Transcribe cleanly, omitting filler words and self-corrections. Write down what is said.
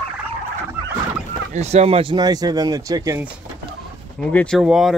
You're so much nicer than the chickens. We'll get your water.